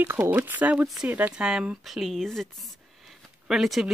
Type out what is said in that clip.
Coats, I would say that I am pleased. It's relatively